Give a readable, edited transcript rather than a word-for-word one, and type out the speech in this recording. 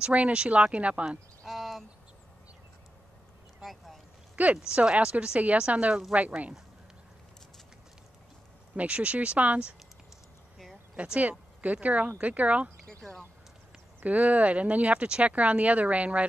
Rein is she locking up on? Right rein. Good. So ask her to say yes on the right rein. Make sure she responds. Here. That's it. Good girl. Good girl. Good girl. Good. And then you have to check her on the other rein right